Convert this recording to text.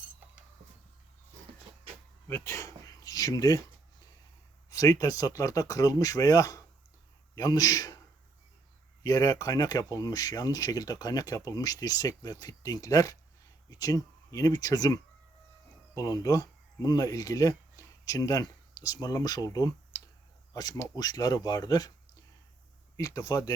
Evet, şimdi sıhhi tesisatlarda kırılmış veya yanlış yere kaynak yapılmış, yanlış şekilde kaynak yapılmış dirsek ve fittingler için yeni bir çözüm bulundu. Bununla ilgili Çin'den ısmarlamış olduğum açma uçları vardır. İlk defa.